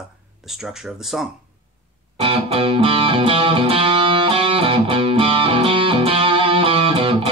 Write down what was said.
The structure of the song.